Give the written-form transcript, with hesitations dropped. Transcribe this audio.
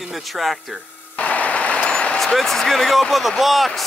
In the tractor. Spence is gonna go up on the blocks.